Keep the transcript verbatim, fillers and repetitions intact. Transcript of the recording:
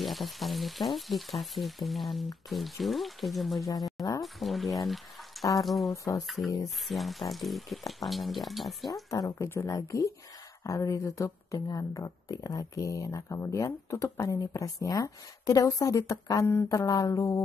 Di atas panini press dikasih dengan keju, keju mozzarella, kemudian taruh sosis yang tadi kita panggang di atasnya, taruh keju lagi, lalu ditutup dengan roti lagi. Nah, kemudian tutup panini pressnya, tidak usah ditekan terlalu.